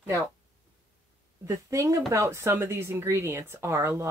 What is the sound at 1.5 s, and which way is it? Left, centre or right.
Speech, right.